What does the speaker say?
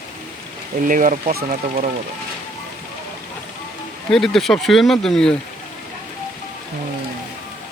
এর লেগে আর পশম এত বড় বড়। এটি তো সব শুয়ের মাধ্যমে হয়। হুম।